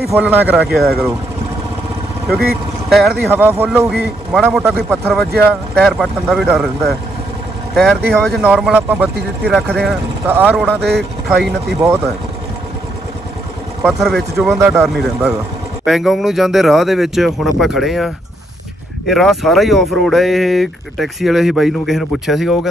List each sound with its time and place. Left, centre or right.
0.1 s speech: centre
2.9 s speech: centre
10.8 s speech: right
11.2 s speech: centre
13.8 s speech: centre